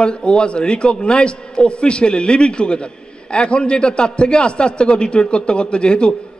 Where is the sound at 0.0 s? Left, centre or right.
Left.